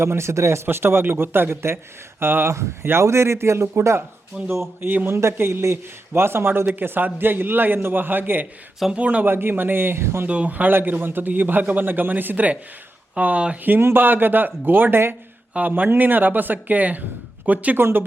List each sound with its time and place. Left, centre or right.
0.0 s a man's voice: right
4.3 s speech: centre
4.8 s a man's voice: right
5.1 s a man's voice: right
8.9 s speech: right
9.2 s a man's voice: right
10.2 s a man's voice: right
13.7 s a man's voice: right
17.7 s a man's voice: right